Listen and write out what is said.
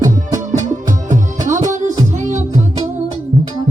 আবার সেই পাগল।